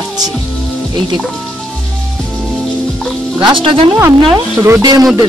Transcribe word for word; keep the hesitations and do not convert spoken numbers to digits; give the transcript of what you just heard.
এই দেখুন, গাছটা যেন আপনারা রোদের মধ্যে।